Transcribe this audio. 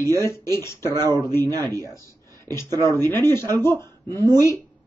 Habilidades extraordinarias. Extraordinario es algo muy